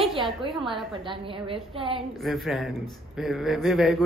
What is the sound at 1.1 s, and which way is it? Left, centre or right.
Speech, centre.